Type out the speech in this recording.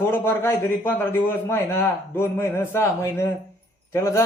थोडंफार काहीतरी 15 दिवस, महिना, 2 महिने, 6 महिने त्याला.